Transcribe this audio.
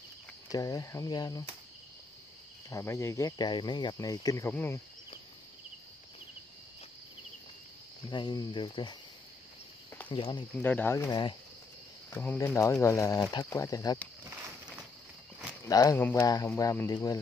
Trời ơi, không ra luôn. Rồi bởi vì ghét gài mấy gặp này kinh khủng luôn. Nay được cái vỏ này cũng đỡ đỡ cái này, cũng không đến nỗi gọi là thất quá trời thất. Đỡ hơn hôm qua mình đi quay.